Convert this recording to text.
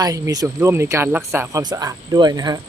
มีส่วนร่วมในการรักษาความสะอาดด้วยนะฮะ